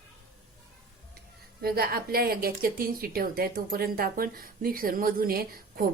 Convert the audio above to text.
बघा, आपल्या या गॅसच्या 3 शिट्या होत्या, तोपर्यंत आपण मिक्सरमधून हे खोबरं.